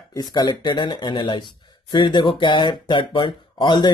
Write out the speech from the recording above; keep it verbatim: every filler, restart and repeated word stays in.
Is collected and analyse. फिर देखो क्या है third point, all the.